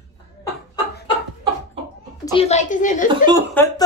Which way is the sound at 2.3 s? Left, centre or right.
Centre.